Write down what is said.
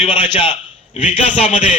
परिवाराच्या विकासामध्ये.